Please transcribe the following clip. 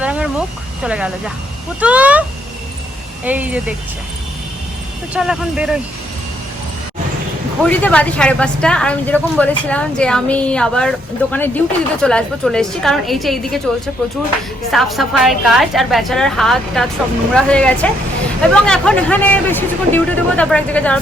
রঙের মুখ চলে গেল, যা পুতু, এই যে দেখছে। তো চল এখন বেরোই। ঘড়িতে বাজে 5:30, আর আমি যেরকম বলেছিলাম যে আমি আবার দোকানে ডিউটি দিতে চলে আসবো, চলে এসেছি। কারণ এই যে এইদিকে চলছে প্রচুর সাফ সাফাইয়ের কাজ, আর বেচারার হাত টাত সব নোংরা হয়ে গেছে। এবং এখন এখানে বেশ কিছুক্ষণ ডিউটি দেবো, তারপর এক জায়গায় যাওয়ার।